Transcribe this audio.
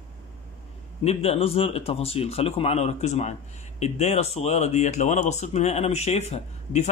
نبدا نظهر التفاصيل، خليكم معانا وركزوا معانا. الدايرة الصغيرة ديت لو أنا بصيت من هنا أنا مش شايفها، دي.